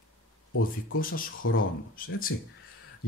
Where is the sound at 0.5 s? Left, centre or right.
Left.